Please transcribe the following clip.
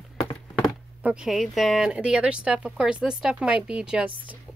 Okay, then the other stuff, of course, this stuff might be just